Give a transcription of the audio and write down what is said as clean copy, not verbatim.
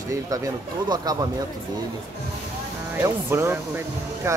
Dele, tá vendo todo o acabamento dele. Ah, é um branco. Cara,